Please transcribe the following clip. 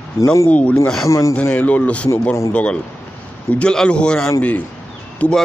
Nangu li nga xamante ne loolu la sunu borom dogal. Ñu jël alxuraan bi tubaab.